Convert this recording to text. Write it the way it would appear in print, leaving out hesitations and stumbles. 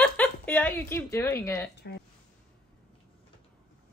Yeah, you keep doing it.